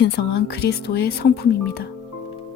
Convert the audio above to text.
신성한 그리스도의 성품입니다.